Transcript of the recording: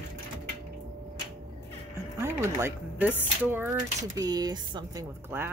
And I would like this store to be something with glass.